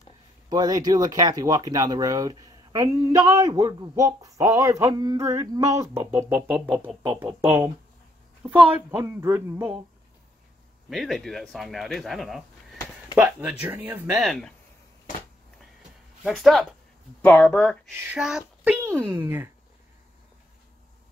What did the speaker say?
Boy, they do look happy walking down the road. And I would walk 500 miles. Bum, bum, bum, bum, bum, bum, bum, bum, bum. 500 more. Maybe they do that song nowadays. I don't know. But The Journey of Men. Next up, Barber Shopping.